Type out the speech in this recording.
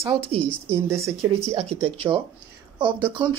Southeast in the security architecture of the country.